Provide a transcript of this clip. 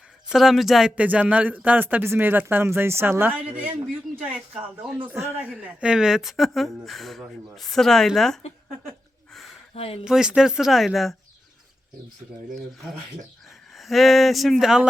Sıra Mücahit'te canlar. Darısı da bizim evlatlarımıza inşallah. Ailede en büyük Mücahit kaldı. Ondan sonra Rahime. Evet. Benden sonra Rahim var. Sırayla. Hayırlısı. Bu işler sırayla. Hem sırayla hem parayla. Şimdi Allah.